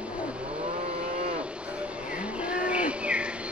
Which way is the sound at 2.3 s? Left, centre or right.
Right.